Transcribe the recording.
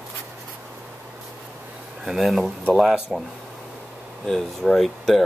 And then the last one is right there.